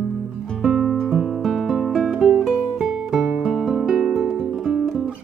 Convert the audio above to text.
(no speech)